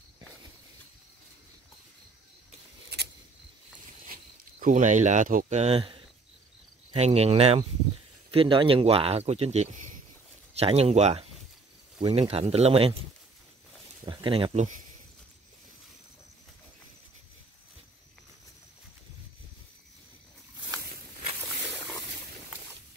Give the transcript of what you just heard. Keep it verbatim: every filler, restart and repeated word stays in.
Khu này là thuộc uh, hai ngàn Nam, phía đó Nhân Hòa cô chú anh chị, xã Nhân Hòa, huyện Tân Thạnh, tỉnh Long An. Rồi, cái này ngập luôn.